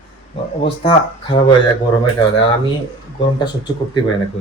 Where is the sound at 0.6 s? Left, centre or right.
Centre.